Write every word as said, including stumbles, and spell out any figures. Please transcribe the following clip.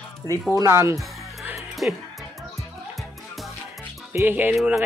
Lipunan. Sige, kainin mo na.